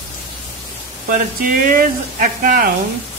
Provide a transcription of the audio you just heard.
Purchase account.